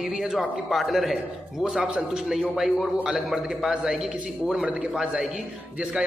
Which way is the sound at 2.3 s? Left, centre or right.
Centre.